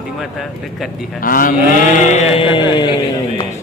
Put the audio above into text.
Di mata, dekat di hati. Amin.